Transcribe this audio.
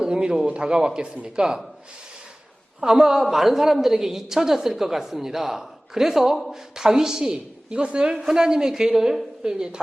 의미로 다가왔겠습니까? 아마 많은 사람들에게 잊혀졌을 것 같습니다. 그래서 다윗이 이것을 하나님의 궤를